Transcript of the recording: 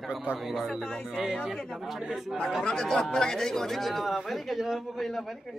Espectacular con mi mamá. Para cobrarte todas las pelas que te digo, chiquito. La América, yo no me pongo en la América.